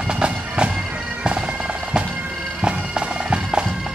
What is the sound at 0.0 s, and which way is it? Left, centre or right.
Bagpipes, centre.